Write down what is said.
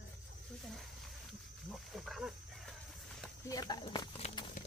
Nó cá này. Nghĩa tại.